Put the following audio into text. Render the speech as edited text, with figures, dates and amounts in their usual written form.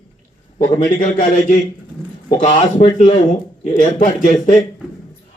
ఒక medical college, ఒక హాస్పిటల్లో ఏర్పాటు చేస్తే.